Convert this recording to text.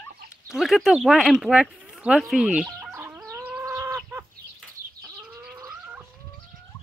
Look at the white and black fluffy.